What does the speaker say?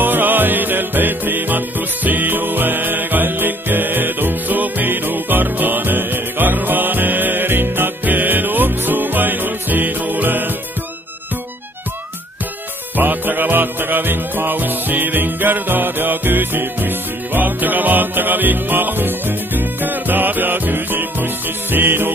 Raidel pettimatus sinule, kallike, tuksub minu karvane, karvane rinnake, tuksub ainult sinule. Vaataga, vaataga vihmaussi, vingerdab ja küsib nussi. Vaataga, vaataga vihmaussi, vingerdab ja küsib nussi sinu.